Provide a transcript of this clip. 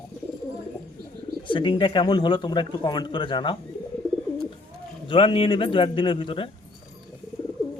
সেটিংটা কেমন হলো তোমরা একটু কমেন্ট করে জানাও। জোড়া নিয়ে নেবে দু একদিনের ভিতরে।